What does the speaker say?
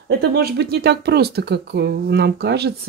Это может быть не так просто, как нам кажется.